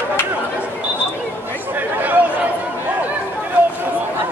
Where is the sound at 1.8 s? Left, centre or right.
Right.